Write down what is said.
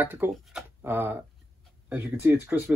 Tactical. As you can see, it's Christmas.